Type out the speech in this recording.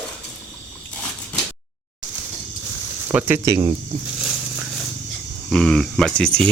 เพราะที่จริง บัดสิ